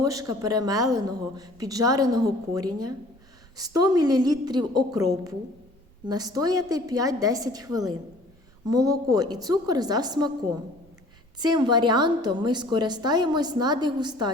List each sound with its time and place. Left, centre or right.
0.0 s a woman's voice: centre
6.1 s a woman's voice: centre
11.3 s a woman's voice: centre